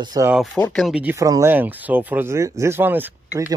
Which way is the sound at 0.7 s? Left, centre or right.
Centre.